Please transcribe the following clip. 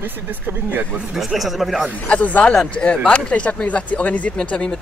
Bisschen diskriminiert, muss ich Du sprichst das immer wieder an. Also Saarland, Wagenknecht hat mir gesagt, sie organisiert mir einen Termin mit.